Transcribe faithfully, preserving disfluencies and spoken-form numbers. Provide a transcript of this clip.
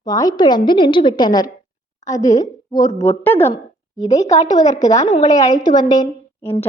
வாய்ப்பிழந்து நின்றுவிட்டனர். அது ஓர் ஒட்டகம். இதை காட்டுவதற்கு தான் உங்களை அழைத்து வந்தேன் என்றார்.